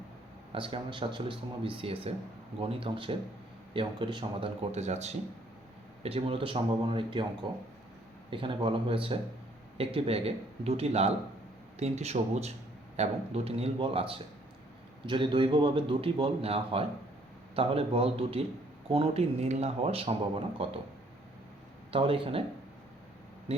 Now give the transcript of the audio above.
আজকে আমরা 47তম বিসিএস এর গণিত অংশের এই অঙ্কটি সমাধান করতে যাচ্ছি। এটি মূলত সম্ভাবনার একটি অঙ্ক। এখানে বলা হয়েছে একটি ব্যাগে দুটি লাল, তিনটি সবুজ এবং দুটি নীল বল আছে। যদি দৈবভাবে দুটি বল নেওয়া হয় তাহলে বল দুটির কোনোটি নীল না হওয়ার সম্ভাবনা কত? তাহলে এখানে